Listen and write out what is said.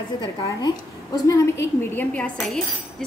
जो दरकार है उसमें हमें एक मीडियम प्याज चाहिए।